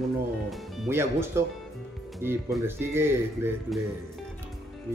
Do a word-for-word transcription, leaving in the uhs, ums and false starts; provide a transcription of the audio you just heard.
Uno muy a gusto y pues le sigue, le, le,